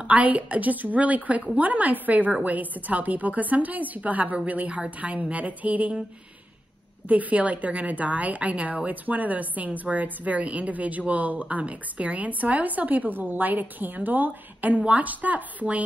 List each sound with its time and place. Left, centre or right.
0.0 s a woman's voice: right
7.1 s a woman's voice: right